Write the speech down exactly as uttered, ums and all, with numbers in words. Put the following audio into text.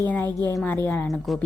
നായികയായി മാറിയ ആളാണ് ഗോപിക.